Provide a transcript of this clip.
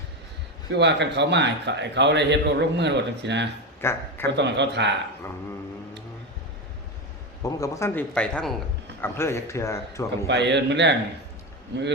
คือว่าคันเขามาให้เขาได้เฮ็ดรถลงมือรถจังซี่นะ ก็ บ่ต้องให้เขาท่า ผมก็บ่ทันได้ไปทางอำเภอจักเทื่อช่วงนี้ ก็ไปเอิ้นมื้อแลงนี่มื้อ